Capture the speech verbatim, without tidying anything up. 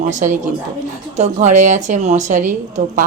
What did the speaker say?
মশারি কিন্তু। তো ঘরে আছে মশারি, তো।